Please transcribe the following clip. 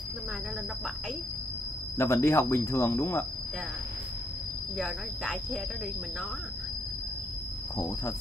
Năm nay nó lên lớp 7. Là vẫn đi học bình thường đúng không ạ? Dạ. Giờ nó chạy xe nó đi mình nó. Khổ thật.